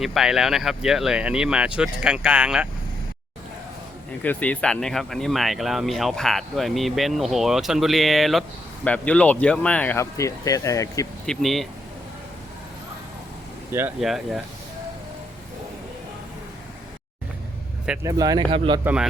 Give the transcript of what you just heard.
นี่ไปแล้วนะครับ เยอะเลย อันนี้มาชุดกลางๆแล้ว นี่คือสีสันนะครับ อันนี้ใหม่กันแล้วมีเอาผาดด้วยมีเบนซ์โอ้โหชลบุรีรถแบบยุโรปเยอะมากครับที่เทสคลิปทริปนี้ เยอะเยอะเยอะ เสร็จเรียบร้อยนะครับรถประมาณ